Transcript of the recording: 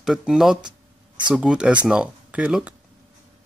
But not so good as now. Okay, look.